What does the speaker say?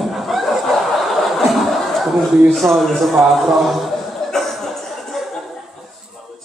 Terus bisa ya separo.